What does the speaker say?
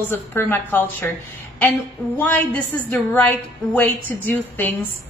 Of permaculture and why this is the right way to do things.